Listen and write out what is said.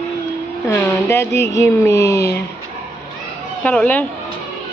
Daddy give me. Ka rawh le.